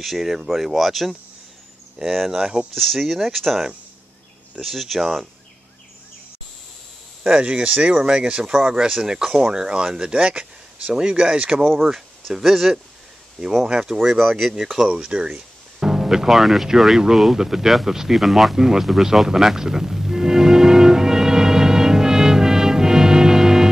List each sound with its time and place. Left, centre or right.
0.0 s speech: centre
2.3 s speech: centre
2.7 s speech: centre
7.5 s speech: right
8.0 s speech: right
9.0 s speech: centre; by 11.6 s right
11.6 s speech: centre
12.4 s speech: centre
13.7 s speech: right
13.9 s speech: centre
14.5 s speech: centre
15.3 s music: centre
16.6 s a sound: centre